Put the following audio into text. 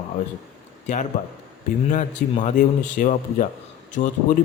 આવે છે. ત્યારબાદ ભીમનાથજી મહાદેવની સેવા પૂજા જોધપુરી.